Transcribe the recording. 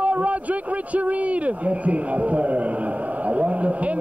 Roderick Richie Reid. Getting a third. A wonderful. In